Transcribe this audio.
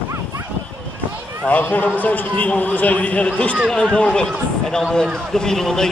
Nou, voor de 317 hebben we dus tegen Eindhoven. En dan de 409.